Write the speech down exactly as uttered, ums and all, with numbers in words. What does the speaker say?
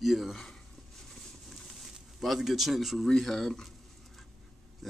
Yeah. About to get changed for rehab.